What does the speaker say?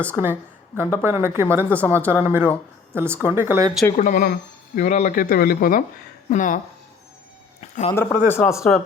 చేసుకుని గంట పైన నొక్కి మరింత సమాచారాన్ని మీరు తెలుసుకోండి. ఇక లేట్ చేయకుండా మనం వివరాలకైతే వెళ్ళిపోదాం. మన ఆంధ్రప్రదేశ్ రాష్ట్ర.